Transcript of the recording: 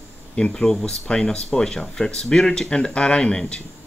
Improve spinal posture, flexibility and alignment.